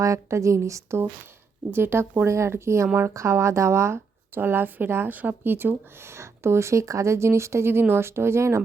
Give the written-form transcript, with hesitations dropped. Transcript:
একটা জিনিস, তো যেটা করে আর কি আমার খাওয়া দাওয়া, চলাফেরা সব কিছু। তো সেই কাজের জিনিসটা যদি নষ্ট হয়ে যায় না।